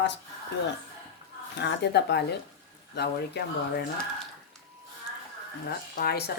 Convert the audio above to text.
First ആദ്യത്തെ പാൽ ഇതാ ഒഴിക്കാൻ പോവേണം. നമ്മൾ പായസം.